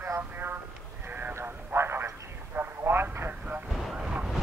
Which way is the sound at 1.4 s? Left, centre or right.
Right.